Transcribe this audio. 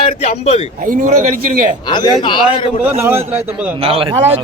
50. 500 கழிச்சிருங்க. 4950, 4950.